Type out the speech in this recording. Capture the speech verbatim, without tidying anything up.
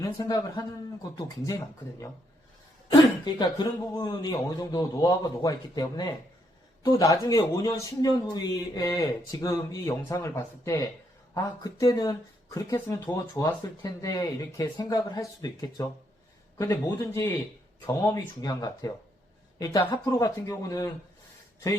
이런 생각을 하는 것도 굉장히 많거든요. 그러니까 그런 부분이 어느 정도 노하우가 녹아있기 때문에 또 나중에 오 년, 십 년 후에 지금 이 영상을 봤을 때 아, 그때는 그렇게 했으면 더 좋았을 텐데 이렇게 생각을 할 수도 있겠죠. 근데 뭐든지 경험이 중요한 것 같아요. 일단 하프로 같은 경우는 저희